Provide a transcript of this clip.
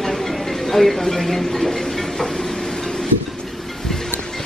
Oh, your phone's ringing.